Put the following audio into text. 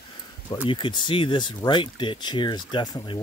But you could see this right ditch here is definitely